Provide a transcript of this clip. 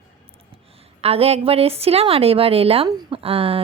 আগে একবার এসছিলাম আর এবার এলাম।